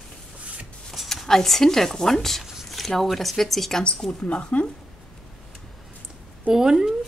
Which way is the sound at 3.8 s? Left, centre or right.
Left.